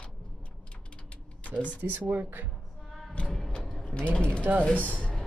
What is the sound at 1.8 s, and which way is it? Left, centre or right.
Speech, right.